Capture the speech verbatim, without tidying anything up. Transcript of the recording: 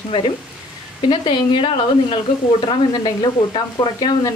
വരും. പിന്നെ തേങ്ങയുടെ അളവ് നിങ്ങൾക്ക് കൂട്ടണം എന്നുണ്ടെങ്കിൽ കൂട്ടാം, കുറയ്ക്കണം എന്നുണ്ടെങ്കിൽ.